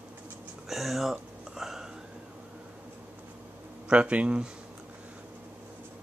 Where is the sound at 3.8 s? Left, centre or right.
Centre.